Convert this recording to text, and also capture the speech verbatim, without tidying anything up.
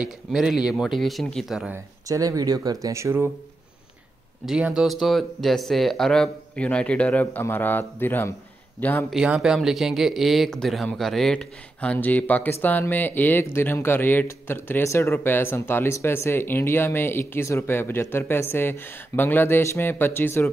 मेरे लिए मोटिवेशन की तरह है। चलें वीडियो करते हैं शुरू। जी हाँ दोस्तों, जैसे अरब, यूनाइटेड अरब अमारात दिरहम, जहाँ यहाँ पे हम लिखेंगे एक दिरहम का रेट। हाँ जी, पाकिस्तान में एक दिरहम का रेट तिरसठ रुपये सैंतालीस पैसे, इंडिया में इक्कीस रुपये पचहत्तर पैसे, बांग्लादेश में पच्चीस।